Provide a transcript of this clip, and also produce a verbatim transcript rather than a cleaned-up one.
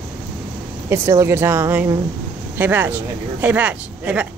It's still a good time. Hey, Patch. Hey, Patch. Hey, Patch.